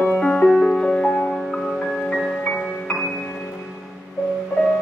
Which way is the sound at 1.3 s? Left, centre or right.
Centre.